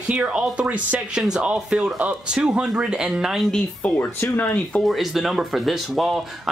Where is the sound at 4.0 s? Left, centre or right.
Left.